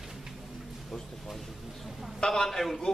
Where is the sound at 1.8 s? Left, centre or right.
Centre.